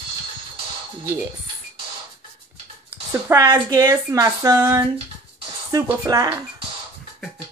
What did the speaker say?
Yes. Surprise guest, my son, Superfly.